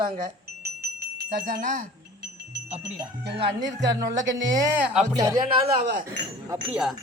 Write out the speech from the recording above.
வாங்க சரிதானா? அப்படியா? எங்க அண்ணி இருக்கிற நொல்ல கண்ணி, அவ சரியான ஆளு அவ. அப்படியா?